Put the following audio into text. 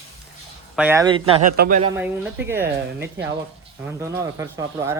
ભાઈ આવી રીતના છે તબેલામાં, એવું નથી કે નથી આવક, વાંધો ન આવે, ખર્ચો આપણો આરામ.